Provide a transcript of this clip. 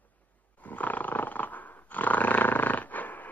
(no speech)